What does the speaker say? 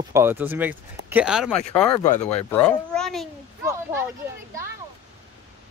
Football. It doesn't make. Get out of my car, by the way, bro. It's a running football game. McDonald's.